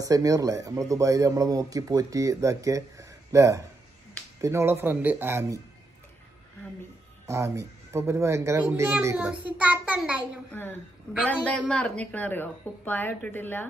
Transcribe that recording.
സമീറല്ലേ നമ്മളെ ദുബായിൽ നമ്മളെ നോക്കി പോറ്റി ഇതാക്കിയ അല്ലേ. പിന്നെ ഉള്ള ഫ്രണ്ട് ആമി. ഇപ്പൊ ഇവര് ഭയങ്കര കുണ്ടി കൊണ്ടിരിക്കണം. എന്താ അറിഞ്ഞിക്കണ അറിയോ? കുപ്പായ ഇട്ടിട്ടില്ല.